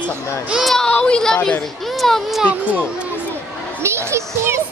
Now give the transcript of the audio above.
Something nice. Oh, we love you. Bye, baby. Be cool. Me keep cool.